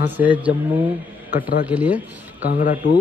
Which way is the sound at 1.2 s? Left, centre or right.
Left.